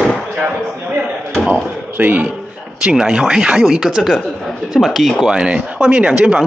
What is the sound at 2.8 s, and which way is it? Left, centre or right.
A man's voice, centre.